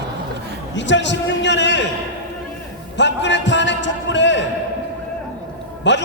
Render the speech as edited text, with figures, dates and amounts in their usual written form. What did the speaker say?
2016년에 박근혜 탄핵 촛불에 마주.